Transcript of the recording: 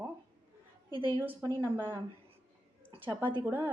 இதை யூஸ் பண்ணி நம்ம சப்பாத்தி கூட.